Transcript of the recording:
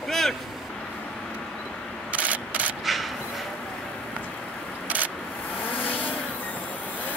4.